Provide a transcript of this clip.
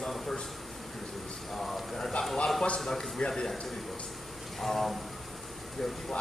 On the first cruises that I've gotten a lot of questions about because we have the activity books. You know, people